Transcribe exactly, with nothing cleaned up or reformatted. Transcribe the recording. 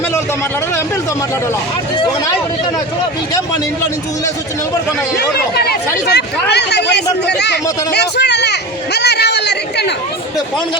ఎమ్మెల్యేలతో మాట్లాడాలి, ఎంపీలతో మాట్లాడాలి. ఒక నాయకుడు ఇట్లా నాకు వీళ్ళకేం పని? ఇంట్లో నుంచి వదిలేసి వచ్చి నిలబడుకున్నారు రోడ్లో. కనీసం కారు కింద పడి మరి తొక్కించుకొని పోతున్నారు. మేము చూడాలా, మళ్ళా రావాలా రిటర్న్. పవన్.